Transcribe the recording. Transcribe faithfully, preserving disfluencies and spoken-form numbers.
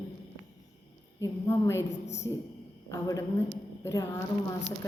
ഇമ്മ മരിച്ച് അവിടുന്ന് ഒരു ആറ് മാസം.